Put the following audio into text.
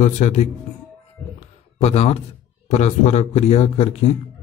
दो से अधिक पदार्थ परस्पर क्रिया करके।